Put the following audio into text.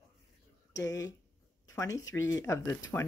Day 23 of the